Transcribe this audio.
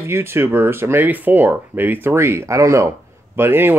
YouTubers, or maybe 4, maybe 3, I don't know. But anyway,